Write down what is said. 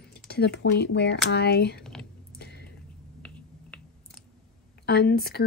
To the point where I unscrew.